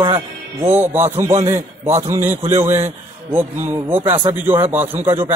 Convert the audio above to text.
है वो बाथरूम बंद है, बाथरूम नहीं खुले हुए हैं। वो पैसा भी जो है बाथरूम का जो।